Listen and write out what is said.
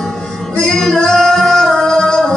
Be loved.